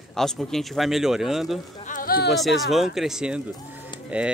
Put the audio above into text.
Aos pouquinhos a gente vai melhorando e vocês vão crescendo.